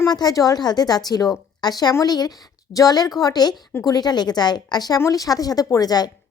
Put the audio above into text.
মাথায় জল ঢালতে যাচ্ছিল আর শ্যামলীর জলের ঘটে গুলিটা লেগে যায় আর শ্যামলী সাথে সাথে পড়ে যায়।